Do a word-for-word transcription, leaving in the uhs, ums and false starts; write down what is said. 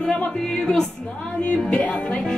Мотыгу с нами бедной.